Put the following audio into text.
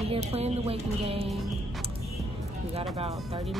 Here playing the waiting game. We got about 30